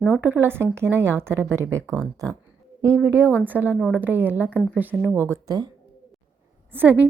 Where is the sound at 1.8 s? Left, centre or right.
Centre.